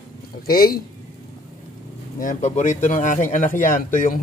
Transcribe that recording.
Okay? Yan, paborito ng aking anak yan. Tuyong.